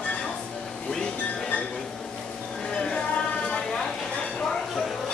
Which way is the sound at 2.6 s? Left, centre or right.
Centre.